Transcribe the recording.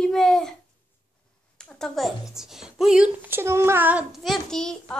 A takové věci. Můj YouTube channel má 2 a.